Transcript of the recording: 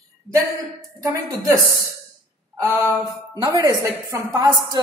Then coming to this, nowadays, like from past